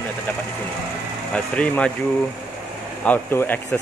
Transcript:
Terdapat di sini. Sri Maju Auto Access.